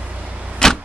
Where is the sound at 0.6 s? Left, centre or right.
Centre.